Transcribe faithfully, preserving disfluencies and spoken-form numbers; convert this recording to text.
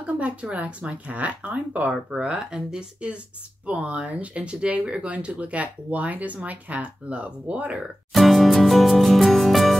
Welcome back to Relax My Cat. I'm Barbara and this is Sponge, and today we are going to look at why does my cat love water?